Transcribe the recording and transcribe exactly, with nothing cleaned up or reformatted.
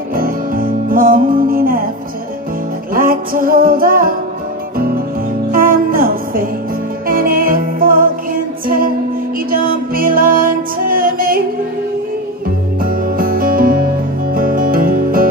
Morning after, I'd like to hold up. I'm no thief, any fool can tell you don't belong to me.